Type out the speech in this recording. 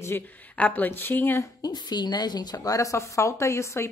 A plantinha, enfim, né, gente? Agora só falta isso aí.